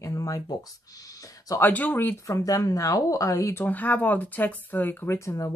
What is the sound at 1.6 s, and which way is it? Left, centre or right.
Speech, left.